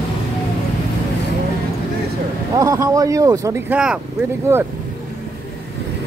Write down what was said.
How are you today, sir? Oh, how are you? สวัสดีครับ Really good.